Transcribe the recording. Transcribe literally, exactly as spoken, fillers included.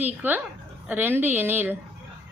Equal ரெண்டு எனில்.